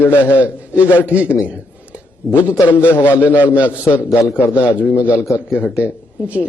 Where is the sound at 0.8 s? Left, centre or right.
Left.